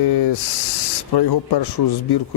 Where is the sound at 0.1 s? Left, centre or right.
Left.